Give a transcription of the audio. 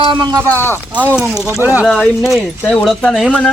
મંગાબા, આવો મંગુબા, બોલો. એટલે એમ નહીં, તે ઓળખતા નહીં મને.